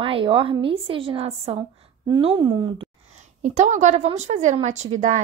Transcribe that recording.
Maior miscigenação no mundo. Então, agora vamos fazer uma atividade.